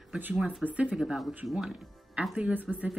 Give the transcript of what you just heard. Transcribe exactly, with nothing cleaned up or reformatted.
But you weren't specific about what you wanted. After you're specific